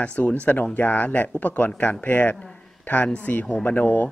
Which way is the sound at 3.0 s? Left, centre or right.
Left.